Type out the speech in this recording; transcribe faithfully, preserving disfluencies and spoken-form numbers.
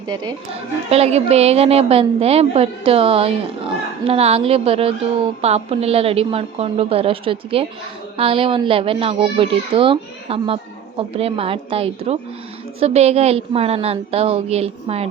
ಇದ್ದಾರೆ. ಬೆಳಗ್ಗೆ ಬೇಗನೆ ಬಂದೆ, ಬಟ್ ನಾನು ಆಗಲೇ ಬರೋದು, ಪಾಪುನೆಲ್ಲ ರೆಡಿ ಮಾಡಿಕೊಂಡು ಬರೋಷ್ಟೊತ್ತಿಗೆ ಆಗಲೇ ಒಂದು ಲೆವೆನ್ ಆಗೋಗ್ಬಿಟ್ಟಿತ್ತು. ಅಮ್ಮ ಒಬ್ಬರೇ ಮಾಡ್ತಾಯಿದ್ರು. ಸೊ ಬೇಗ ಎಲ್ಪ್ ಮಾಡೋಣ ಅಂತ ಹೋಗಿ ಎಲ್ಪ್ ಮಾಡಿದೆ.